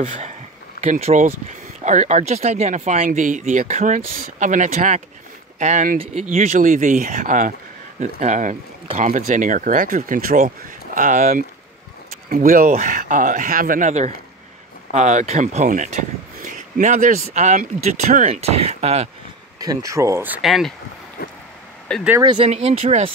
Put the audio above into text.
Controls are just identifying the occurrence of an attack, and usually the compensating or corrective control will have another component. Now there's deterrent controls, and there is an interesting